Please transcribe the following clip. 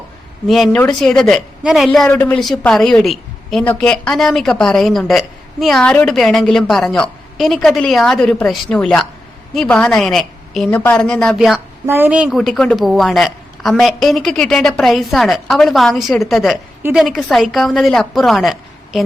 നീ എന്നോട് ചെയ്തത് ഞാൻ എല്ലാവരോടും വിളിച്ചു പറയൂടി എന്നൊക്കെ അനാമിക പറയുന്നുണ്ട്. നീ ആരോട് വേണമെങ്കിലും പറഞ്ഞോ, എനിക്കതിൽ യാതൊരു പ്രശ്നവുമില്ല. നീ വാ നയനെ എന്ന് പറഞ്ഞ നവ്യ നയനെയും കൂട്ടിക്കൊണ്ടു പോവാണ്. അമ്മ, എനിക്ക് കിട്ടേണ്ട പ്രൈസാണ് അവൾ വാങ്ങിച്ചെടുത്തത്. ഇതെനിക്ക് സഹിക്കാവുന്നതിലപ്പുറമാണ്.